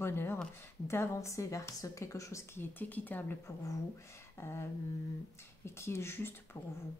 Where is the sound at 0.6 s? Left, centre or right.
Left.